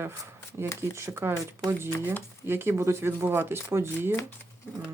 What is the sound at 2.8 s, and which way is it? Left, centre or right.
Speech, right.